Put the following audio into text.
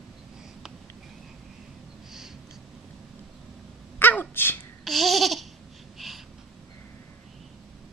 Ouch!